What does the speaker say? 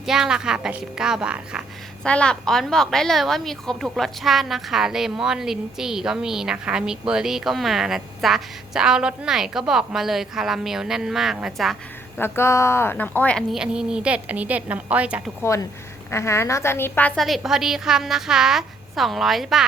ย่างราคา 89 บาทค่ะสลับออนบอกได้เลยว่ามีครบทุกรสชาตินะคะ เลมอนลิ้นจี่ก็มีนะคะ mix berry ก็มานะจ๊ะ จะเอารสไหนก็บอกมาเลยคาราเมลแน่นมากนะจ๊ะ แล้วก็น้ำอ้อยอันนี้เด็ด อันนี้เด็ดน้ำอ้อยจากทุกคนอ่าฮะนอกจากนี้ปลาสลิดพอดีคำนะคะ 200 บาท